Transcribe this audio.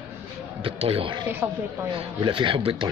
بالطيور. في حب الطيور. ولا في حب الطيور.